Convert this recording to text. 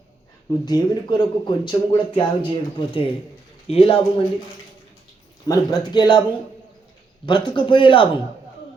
నువ్వు దేవుని కొరకు కొంచెం కూడా త్యాగం చేయకపోతే ఏ లాభం అండి? మనం బ్రతికే లాభం, బ్రతకపోయే లాభం.